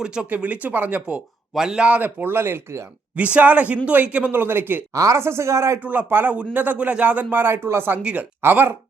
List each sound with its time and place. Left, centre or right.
0.0 s speech: centre
1.5 s speech: centre; by 2.8 s right
3.3 s speech: centre
4.3 s a man's voice: right
4.9 s speech: right
5.8 s speech: right